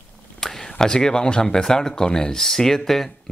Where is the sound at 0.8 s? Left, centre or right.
Centre.